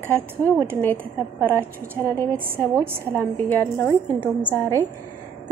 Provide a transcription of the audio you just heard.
ከቱ ውድና የተከበራችሁ ቻናል የቤተሰቦች ሰላም ብያለሁኝ። እንዲሁም ዛሬ።